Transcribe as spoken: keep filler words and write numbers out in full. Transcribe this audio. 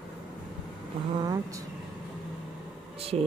पाँच, छः।